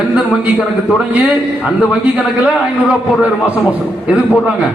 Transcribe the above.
ஜன்தன் வங்கி கணக்கு தொடங்கி அந்த வங்கி கணக்குல 500 ரூபாய் போடுறாரு மாசம் மாசம். எதுக்கு போடுறாங்க?